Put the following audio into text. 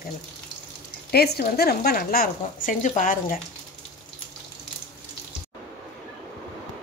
Taste வந்து ரொம்ப நல்லாயிருக்கும். செஞ்சு பாருங்கள்.